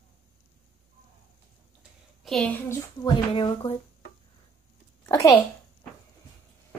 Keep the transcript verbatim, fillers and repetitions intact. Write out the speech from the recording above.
Okay, just wait a minute real quick. Okay.